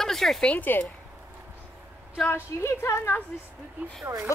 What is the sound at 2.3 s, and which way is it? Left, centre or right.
Speech, left.